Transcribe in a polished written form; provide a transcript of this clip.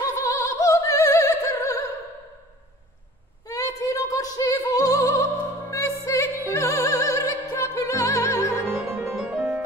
Va mon maître? Est-il encore chez vous, messeigneurs Capulet?